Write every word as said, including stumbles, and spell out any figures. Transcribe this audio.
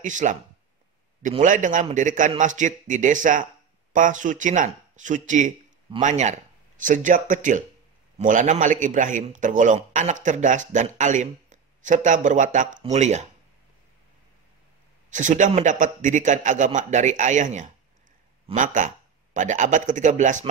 Islam dimulai dengan mendirikan masjid di desa Pasucinan, Suci, Manyar. Sejak kecil, Maulana Malik Ibrahim tergolong anak cerdas dan alim serta berwatak mulia. Sesudah mendapat didikan agama dari ayahnya, maka pada abad ketiga belas.